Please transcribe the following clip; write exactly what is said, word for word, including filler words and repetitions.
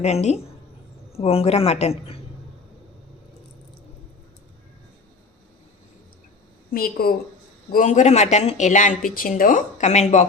చూడండి, గోంగూర మటన్. మీకు గోంగూర మటన్ ఎలా అనిపించిందో కమెంట్ బాక్స్.